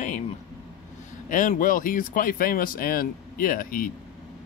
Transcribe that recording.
And, well, he's quite famous, and yeah, he